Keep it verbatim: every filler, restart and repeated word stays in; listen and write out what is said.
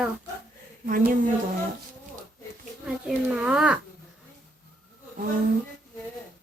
많이 묻어요. 하지마. 어.